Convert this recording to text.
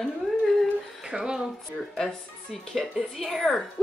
Cool. Your SC kit is here.